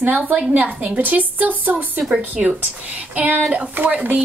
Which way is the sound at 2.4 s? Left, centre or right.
Centre.